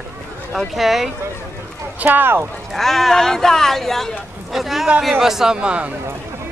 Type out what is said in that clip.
Okay? Ciao. Viva l'Italia! Viva San Mango!